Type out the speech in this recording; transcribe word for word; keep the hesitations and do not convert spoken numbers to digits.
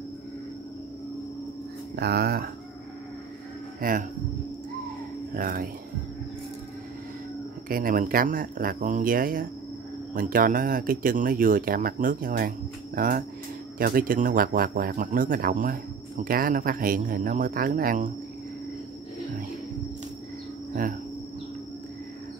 Đó ha. Rồi cái này mình cắm á, là con dế á, mình cho nó cái chân nó vừa chạm mặt nước nha các bạn. Đó, cho cái chân nó quạt quạt quạt mặt nước nó động á, con cá nó phát hiện thì nó mới tới nó ăn. Rồi. Ha.